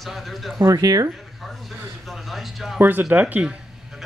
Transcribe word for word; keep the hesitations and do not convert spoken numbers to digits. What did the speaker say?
We're here. Where's the ducky?